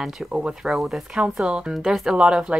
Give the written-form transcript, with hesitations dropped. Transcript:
To overthrow this council. There's a lot of like